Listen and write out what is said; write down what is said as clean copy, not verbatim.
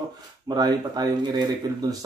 Marami pa tayong i-refill dun sa